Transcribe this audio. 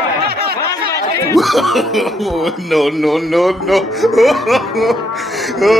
No, no, no, no.